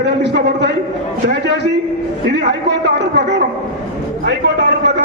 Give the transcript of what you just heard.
చర్యలు తీసుకోబడతాయి. దయచేసి ఇది high court order ప్రకారం.